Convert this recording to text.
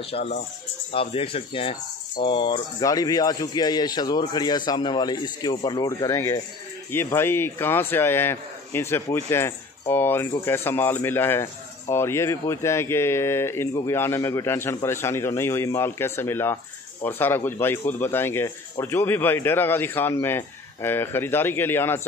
माशाअल्लाह आप देख सकते हैं। और गाड़ी भी आ चुकी है, ये शहज़ोर खड़ी है सामने वाली, इसके ऊपर लोड करेंगे। ये भाई कहाँ से आए हैं इनसे पूछते हैं और इनको कैसा माल मिला है, और ये भी पूछते हैं कि इनको कोई आने में कोई टेंशन परेशानी तो नहीं हुई, माल कैसे मिला, और सारा कुछ भाई ख़ुद बताएंगे। और जो भी भाई डेरा गाज़ी खान में ख़रीदारी के लिए आना।